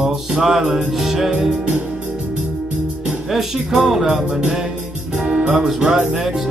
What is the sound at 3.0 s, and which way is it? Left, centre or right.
Music, centre.